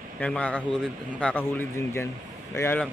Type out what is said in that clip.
Yan, makakahuli din dyan. Kaya lang.